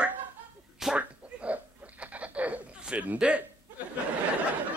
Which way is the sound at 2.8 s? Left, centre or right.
Right.